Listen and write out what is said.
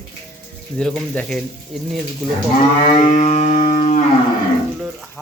যেরকম দেখেন এই নেজগুলো কত, এগুলোর।